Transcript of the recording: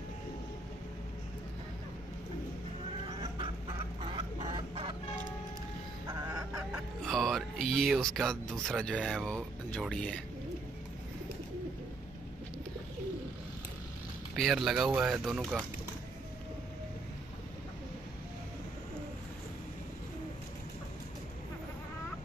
और ये उसका दूसरा जो है वो जोड़ी है, पेयर लगा हुआ है दोनों का।